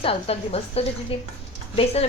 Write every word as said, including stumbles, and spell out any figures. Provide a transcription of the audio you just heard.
चालतं अगदी मस्त त्याची ती बेसन.